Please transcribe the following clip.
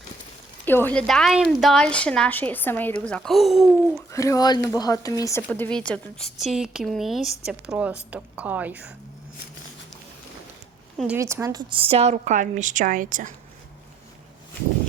І оглядаємо далі наш самий рюкзак. О, реально багато місця. Подивіться, тут стільки місця, просто кайф. Дивіться, в мене тут вся рука вміщається.